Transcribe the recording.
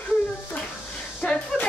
흘렸어. 잘 푸네.